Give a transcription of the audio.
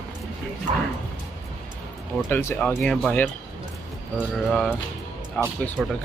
Hotel से आ गए हैं बाहर और आपको इस होटल का।